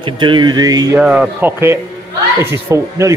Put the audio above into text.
Can do the pocket. This is nearly.